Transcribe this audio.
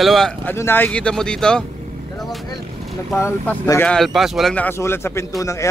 Dalawa, ano nakikita mo dito? Dalawang elf. Nagpaalpas. Nag-aalpas, walang nakasulat sa pinto ng